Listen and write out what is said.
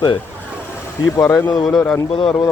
ഈ പറയുന്നത് പോലെ ഒരു 50-60.